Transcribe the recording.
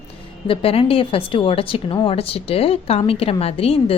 இந்த பிரண்டையை ஃபஸ்ட்டு உடச்சிக்கணும். உடச்சிட்டு காமிக்கிற மாதிரி இந்த